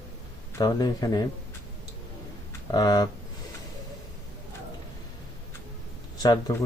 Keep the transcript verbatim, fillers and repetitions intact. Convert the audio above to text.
তাহলে এখানে চার দুগুণ।